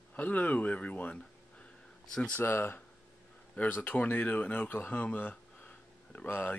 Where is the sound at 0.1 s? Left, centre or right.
Left.